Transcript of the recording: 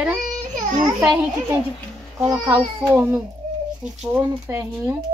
E um ferrinho que tem de colocar o forno, ferrinho.